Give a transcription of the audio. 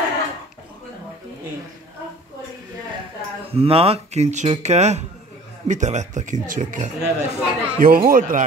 Na, kincsőke, mit evett a kincsőke? Leves. Jó volt, drága?